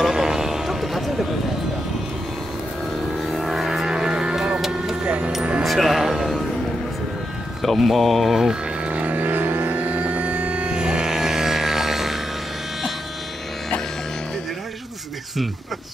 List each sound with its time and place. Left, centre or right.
0.0 s a sound: centre
3.3 s music: centre
3.9 s music: centre
4.6 s a sound: centre
5.0 s music: right
5.6 s music: centre
7.6 s speech: centre
8.8 s music: right; by 12.2 s centre